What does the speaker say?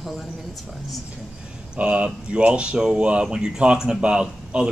Whole lot of minutes for us. Okay. You also, when you're talking about other